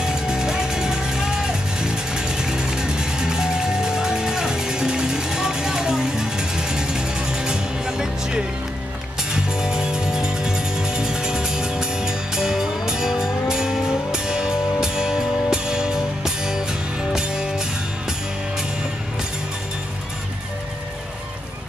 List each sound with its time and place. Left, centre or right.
0.0 s music: centre